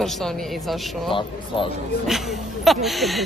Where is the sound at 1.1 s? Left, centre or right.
Centre.